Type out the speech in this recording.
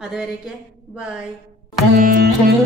അതുവരേക്ക് by.